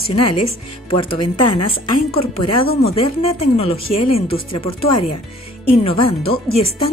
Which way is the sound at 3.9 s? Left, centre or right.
Left.